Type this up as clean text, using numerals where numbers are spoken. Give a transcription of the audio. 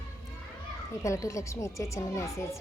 ఈ పల్లెటూరు లక్ష్మి ఇచ్చే చిన్న మెసేజ్.